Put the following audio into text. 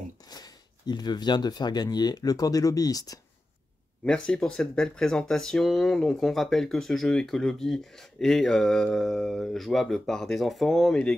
Il vient de faire gagner le camp des lobbyistes. Merci pour cette belle présentation. Donc on rappelle que ce jeu Écolobby est jouable par des enfants, mais il est